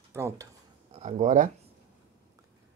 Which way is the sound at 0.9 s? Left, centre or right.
Right.